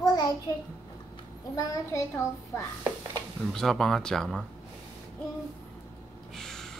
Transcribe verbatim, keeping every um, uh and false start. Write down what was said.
过来吹，你帮他吹头发。你不是要帮他夹吗？嗯。